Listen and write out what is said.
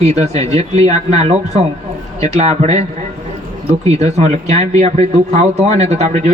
થશે. જેટલી આજ્ઞા લોપશું એટલા આપણે દુઃખી થશું. એટલે ક્યાંય બી આપણે દુઃખ આવતું હોય ને તો આપણે જોઈ.